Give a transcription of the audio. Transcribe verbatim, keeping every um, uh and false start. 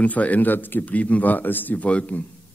Unverändert geblieben war als die Wolken.